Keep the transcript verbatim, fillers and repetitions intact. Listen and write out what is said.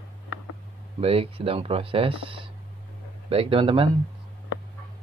Baik, sedang proses. Baik teman-teman.